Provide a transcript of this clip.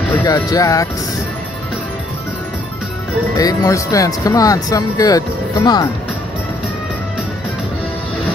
We got jacks. 8 more spins. Come on, something good. Come on.